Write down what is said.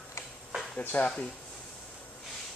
It's happy.